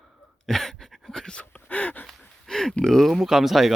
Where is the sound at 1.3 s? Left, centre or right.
Left.